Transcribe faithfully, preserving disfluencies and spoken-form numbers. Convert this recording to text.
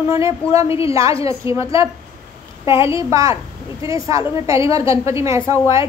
उन्होंने पूरा मेरी लाज रखी। मतलब पहली बार इतने सालों में पहली बार गणपति में ऐसा हुआ है।